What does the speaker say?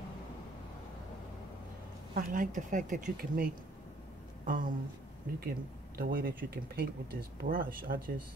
I like the fact that you can make, the way that you can paint with this brush.